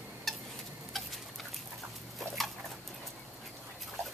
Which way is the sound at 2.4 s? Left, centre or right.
Centre.